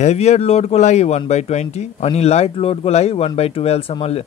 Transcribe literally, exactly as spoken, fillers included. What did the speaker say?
Heavier लोडको लागि one by twenty अनि light लोडको लागि वान बाई टुवेल्भसम्म।